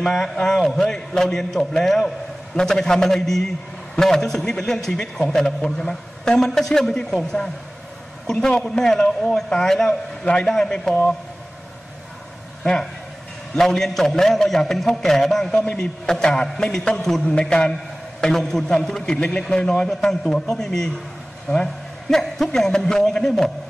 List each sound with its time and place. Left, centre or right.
0.0 s a man's voice: centre
13.6 s a man's voice: centre